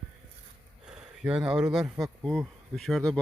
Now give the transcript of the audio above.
Yani arılar bak bu dışarıda.